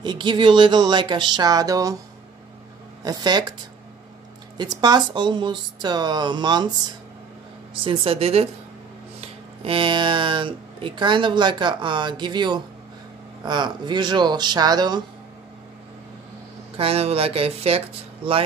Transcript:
It give you a little like a shadow effect. It's past almost months since I did it, and it kind of like give you a visual shadow, kind of like an effect, light.